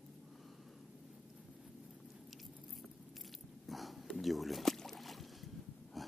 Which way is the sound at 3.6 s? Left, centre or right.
Centre.